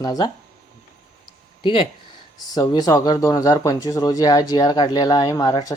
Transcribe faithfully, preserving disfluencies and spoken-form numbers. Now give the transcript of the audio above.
शासनाचा. ठीक आहे. सव्वीस ऑगस्ट दोन हजार पंचवीस रोजी हा जी आर काढलेला आहे महाराष्ट्र.